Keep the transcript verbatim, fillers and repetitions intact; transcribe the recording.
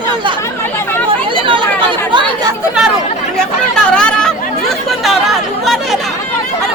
వెళ్ళిన వాళ్ళకి మళ్ళీ ఫోన్లు చేస్తున్నారు, నువ్వు ఎక్కడుంటావు, రారా చూసుకుందాం రా, నువ్వా నేనా అని.